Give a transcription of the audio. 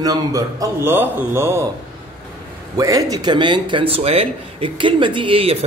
Number. الله الله. وادي كمان كان سؤال، الكلمة دي إيه يا؟